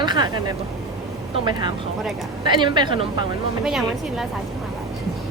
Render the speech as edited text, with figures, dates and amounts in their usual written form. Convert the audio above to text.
มันขากันได้ปะ ต้องไปถามเขา บ่ได้กะ แต่อันนี้มันเป็นขนมปังมันบ่ เป็นอย่างมันชิ้นละ35 บาท